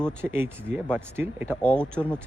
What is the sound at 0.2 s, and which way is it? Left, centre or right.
Speech, centre.